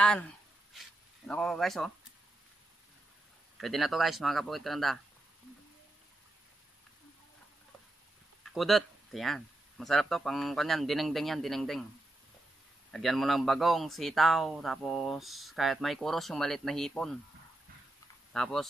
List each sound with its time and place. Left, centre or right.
0.7 s speech: centre
3.5 s speech: centre
8.5 s speech: centre
12.9 s speech: centre
18.3 s speech: centre